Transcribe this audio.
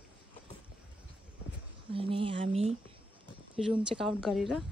अनि हामी room checkout गरेर।